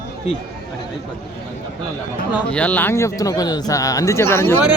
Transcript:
ఇవాళ లాంగ్ చెప్తున్నావు, కొంచెం అందించే బేరం చెప్పు.